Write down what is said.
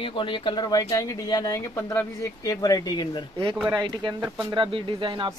ये colour white आएंगे, design आएंगे 15-20 एक वैरायटी के अंदर। एक वैरायटी के अंदर 15-20 डिजाइन आपको।